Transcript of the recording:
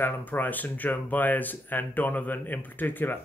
Alan Price and Joan Baez and Donovan in particular.